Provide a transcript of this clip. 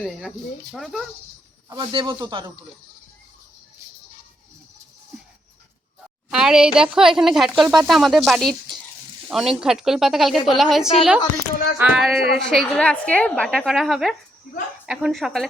শোনো তো, আবার দেবো তো তার উপরে। আর এই দেখো এখানে ঘাটকল পাতা, আমাদের বাড়ির অনেক ঘাটকল পাতা কালকে তোলা হয়েছিল, আর সেইগুলো আজকে বাটা করা হবে। এখন সকালে।